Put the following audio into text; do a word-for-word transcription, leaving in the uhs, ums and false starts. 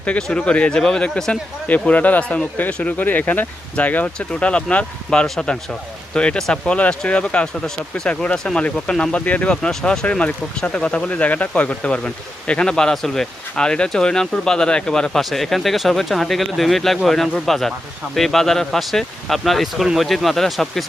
থেকে শুরু করি, এই যেভাবে দেখতেছেন এই পুরাটা রাস্তার মুখ থেকে শুরু করি, এখানে জায়গা হচ্ছে টোটাল আপনার বারো শতাংশ। তো এটা সাবকলা রাষ্ট্রীয়ভাবে কাগজপত্র সব কিছু অ্যাকুরেট আছে। মালিক পক্ষের নাম্বার দিয়ে দেবো, আপনারা সরাসরি মালিক পক্ষের সাথে কথা বলে জায়গাটা ক্রয় করতে পারবেন। এখানে বাড়া চলবে। আর এটা হচ্ছে হরিনারায়ণপুর বাজারের একেবারে পাশে। এখান থেকে সর্বোচ্চ হাঁটে গেলে দুই মিনিট লাগবে হরিনারায়ণপুর বাজার। তো এই বাজারের পাশে আপনার স্কুল, মসজিদ, মাদ্রাসা সব কিছু।